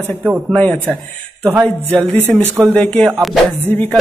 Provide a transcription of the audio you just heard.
सकते हो उतना ही अच्छा है। तो भाई जल्दी से मिस कॉल दे के आप 10 GB का।